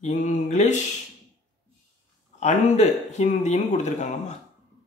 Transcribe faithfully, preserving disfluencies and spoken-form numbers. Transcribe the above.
English and ஹிந்தின்னு கொடுத்துருக்காங்கம்மா.